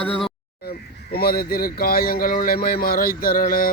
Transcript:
உமது திருக்காயங்களுள் எம்மை மறைத்தருள.